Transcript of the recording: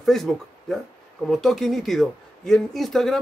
Facebook, ¿ya? Como Toque Nítido. Y en Instagram.